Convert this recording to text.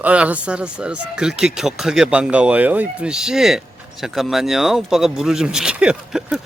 아, 알았어, 알았어, 알았어. 그렇게 격하게 반가워요, 이쁜 씨. 잠깐만요. 오빠가 물을 좀 줄게요.